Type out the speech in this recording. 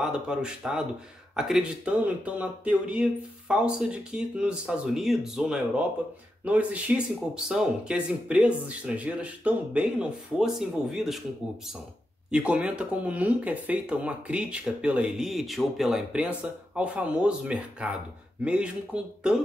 Para o Estado, acreditando então na teoria falsa de que nos Estados Unidos ou na Europa não existisse corrupção, que as empresas estrangeiras também não fossem envolvidas com corrupção. E comenta como nunca é feita uma crítica pela elite ou pela imprensa ao famoso mercado, mesmo com